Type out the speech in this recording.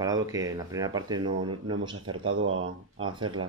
Que en la primera parte no hemos acertado a hacerlas.